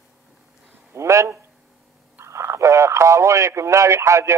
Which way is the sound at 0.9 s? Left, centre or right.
Right.